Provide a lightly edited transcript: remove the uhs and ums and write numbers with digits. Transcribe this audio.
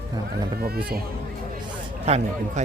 อันนั้นเป็นว่าผู้ส่ง ทางนี้เป็นควาย